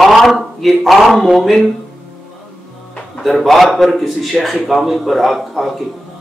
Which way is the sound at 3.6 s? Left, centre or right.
Centre.